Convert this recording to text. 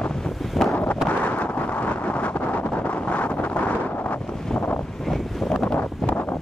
(no speech)